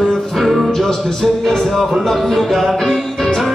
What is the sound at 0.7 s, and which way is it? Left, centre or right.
Music, centre.